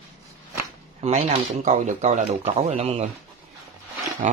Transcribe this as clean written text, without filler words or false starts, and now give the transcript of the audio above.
Mấy năm cũng coi được coi là đồ cổ rồi đó mọi người.